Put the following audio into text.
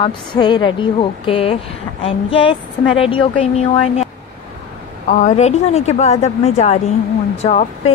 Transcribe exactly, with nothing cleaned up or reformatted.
आपसे रेडी होके, and yes, मैं रेडी हो गई हूँ और रेडी होने के बाद अब मैं जा रही हूँ जॉब पे।